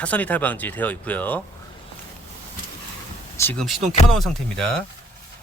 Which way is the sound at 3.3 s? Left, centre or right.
Centre.